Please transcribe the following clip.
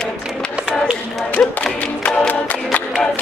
To the stars and I will think of you.